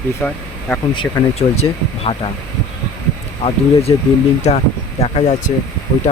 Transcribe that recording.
বিষয়। এখন সেখানে চলছে ভাটা। আর দূরে যে বিল্ডিংটা দেখা যাচ্ছে ওইটা।